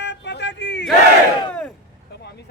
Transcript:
माता की.